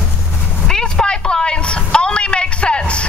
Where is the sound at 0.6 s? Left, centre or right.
Centre.